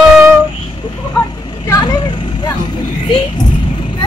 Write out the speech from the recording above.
जाने में।